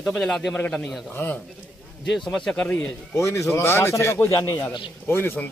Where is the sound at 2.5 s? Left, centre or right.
Left.